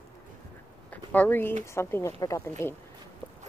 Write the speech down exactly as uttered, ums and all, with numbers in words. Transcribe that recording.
Capari something, I forgot the name.